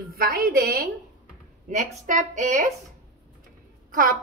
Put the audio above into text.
Dividing. Next step is copy.